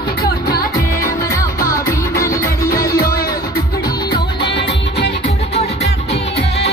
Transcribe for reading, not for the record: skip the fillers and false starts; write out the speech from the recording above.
جھوٹا جے مرا بھابی نال لڑی آئی اوئے، ککڑی اوہ لینی جیہڑی کڑ کڑ کردی اے۔